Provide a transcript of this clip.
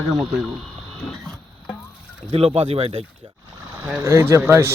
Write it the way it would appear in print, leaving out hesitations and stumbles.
মতো দিল পাজি ভাই ঢাকিয়া। এই যে প্রায়।